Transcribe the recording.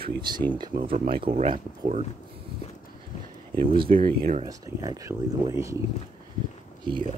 We've seen come over Michael Rapaport. And it was very interesting, actually, the way he